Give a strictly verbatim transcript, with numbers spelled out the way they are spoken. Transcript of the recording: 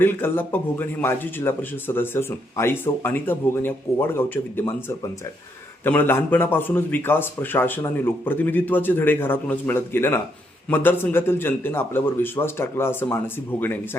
वडील कल्लाप्पा भोगन हे माजी जिल्हा परिषद सदस्य असून आई सौ अनिता भोगन या कोवाड गावच्या विद्यमान सरपंच आहेत. त्यामुळे लहानपणापासूनच विकास, प्रशासन आणि लोकप्रतिनिधित्वाचे धडे घरातूनच मिळत गेल्यानं मतदारसंघातील जनतेनं आपल्यावर विश्वास टाकला, असं मानसी भोगण यांनी सांगितलं.